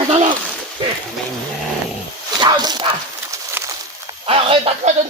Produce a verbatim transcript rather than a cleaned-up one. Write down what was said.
Tulog! Ikaw, doon ka! Ay, okay, tatlo doon.